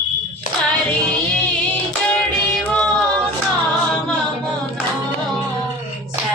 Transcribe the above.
స్మరించుడి ఓ నామమును.